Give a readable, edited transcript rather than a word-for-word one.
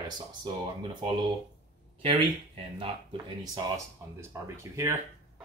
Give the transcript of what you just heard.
Sauce. So I'm gonna follow Carrie and not put any sauce on this barbecue here.